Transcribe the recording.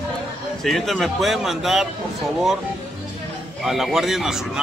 Señorita, ¿me puede mandar, por favor, a la Guardia Nacional?